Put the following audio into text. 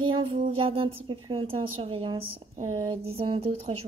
Vous garder un petit peu plus longtemps en surveillance, disons 2 ou 3 jours.